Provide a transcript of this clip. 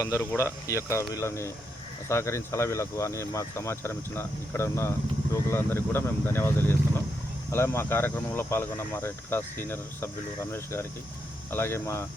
అందరూ కూడా ఈ యొక్క వీళ్ళని సహకరించాలా వీళ్ళకు అని మాకు సమాచారం ఇచ్చిన ఇక్కడ ఉన్న యువకులందరికీ కూడా మేము ధన్యవాదాలు చేస్తున్నాం. అలాగే మా కార్యక్రమంలో పాల్గొన్న మా red cross senior సభ్యులు రమేష్ గారికి, అలాగే మా